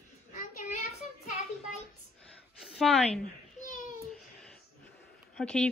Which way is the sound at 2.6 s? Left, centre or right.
Centre.